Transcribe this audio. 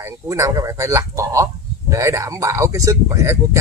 Cuối năm các bạn phải lặt bỏ để đảm bảo cái sức khỏe của cây.